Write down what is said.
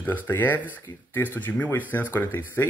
Dostoiévski, texto de 1846.